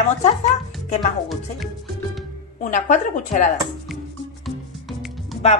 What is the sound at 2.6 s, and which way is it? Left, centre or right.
Speech, left.